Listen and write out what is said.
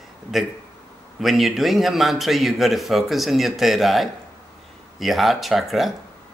When you're doing her mantra, you got to focus on your third eye, your heart chakra.